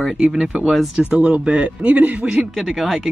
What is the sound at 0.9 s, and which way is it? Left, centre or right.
Speech, right.